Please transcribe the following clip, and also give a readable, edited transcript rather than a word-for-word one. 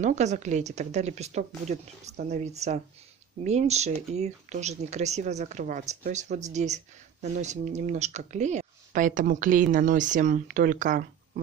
Много заклеите, тогда лепесток будет становиться меньше и тоже некрасиво закрываться. То есть вот здесь наносим немножко клея, поэтому клей наносим только